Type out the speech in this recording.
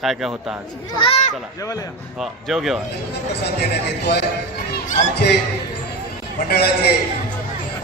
काय काय होता आज. चला, हा जेव घेवा. प्रसाद देण्यात येतो आहे. आमचे मंडळाचे.